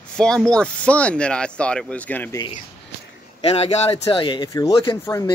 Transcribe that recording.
Far more fun than I thought it was going to be. And I got to tell you, if you're looking for a